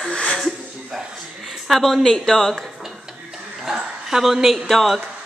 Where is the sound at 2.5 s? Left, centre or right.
Centre.